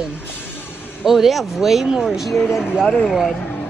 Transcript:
Oh, they have way more here than the other one.